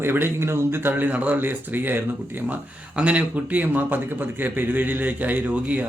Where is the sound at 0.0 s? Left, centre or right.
Right.